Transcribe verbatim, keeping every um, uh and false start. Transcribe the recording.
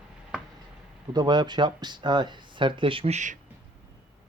Bu da bayağı bir şey yapmış. Ay, sertleşmiş.